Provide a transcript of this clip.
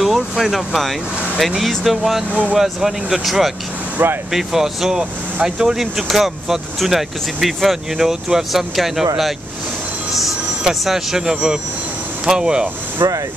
Old friend of mine, and he's the one who was running the truck before. So I told him to come for tonight because it'd be fun, you know, to have some kind of like passation of power. Right.